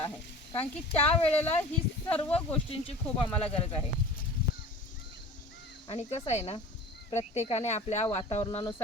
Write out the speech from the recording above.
आहे, कारण की त्या वेळेला ही सर्व गोष्टींची खूप आम्हाला गरज आहे. आणि कसं आहे ना, प्रत्येकाने आपल्या वातावरणानुसार.